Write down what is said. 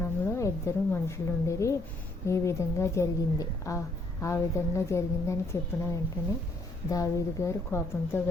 ఇద్దరు మనుషులుండిరి, ఈ విధంగా జరిగింది, ఆ విధంగా జరిగిందని చెప్పిన వెంటనే దావీదు గారు కోపంతో.